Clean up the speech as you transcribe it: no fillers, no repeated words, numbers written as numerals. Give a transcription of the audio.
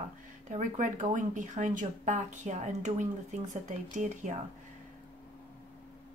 They regret going behind your back here and doing the things that they did here.